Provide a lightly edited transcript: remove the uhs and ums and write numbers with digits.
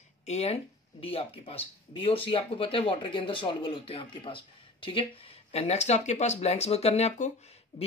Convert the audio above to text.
A and D आपके पास। B और सी आपको पता है वाटर के अंदर सॉल्युबल होते हैं आपके पास, ठीक है। एंड नेक्स्ट आपके पास ब्लैंक्स वर्क करने हैं आपको।